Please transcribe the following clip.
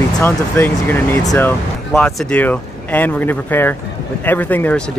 Tons of things you're gonna need, so lots to do, and we're gonna prepare with everything there is to do.